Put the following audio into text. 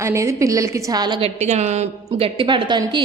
అనేది పిల్లలకి చాలా గట్టి పడటానికి.